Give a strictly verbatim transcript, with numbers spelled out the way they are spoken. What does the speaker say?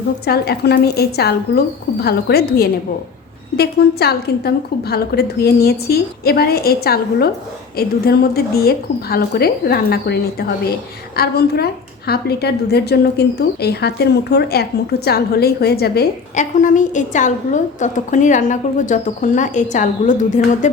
চাল। এখন আমি এই চালগুলো খুব ভালো করে ধুয়ে নেব। দেখুন, চাল কিন্তু আমি খুব ভালো করে ধুয়ে নিয়েছি। এবারে এই চালগুলো এই দুধের মধ্যে দিয়ে খুব ভালো করে রান্না করে নিতে হবে। আর বন্ধুরা, হাফ লিটার দুধের জন্য কিন্তু এই হাতের মুঠোর এক মুঠো চাল হলেই হয়ে যাবে। এখন আমি এই চালগুলো ততক্ষণই রান্না করব যতক্ষণ না এই চালগুলো দুধের মধ্যে।